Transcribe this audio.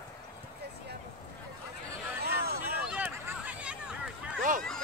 Go.